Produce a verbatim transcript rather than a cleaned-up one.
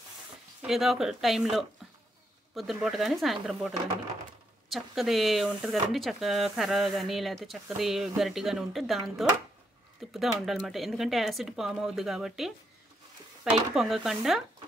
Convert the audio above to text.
ఏదో ఒక టైంలో పొద్దున పూట కానీ సాయంత్రం పూట కానీ చక్కది ఉంటుంది కదండి, చెక్క కర్ర కానీ లేకపోతే చక్కది గరిటె కానీ ఉంటే దాంతో తిప్పుతూ ఉండాలన్నమాట. ఎందుకంటే యాసిడ్ ఫామ్ అవుద్ది కాబట్టి పైకి పొంగకుండా.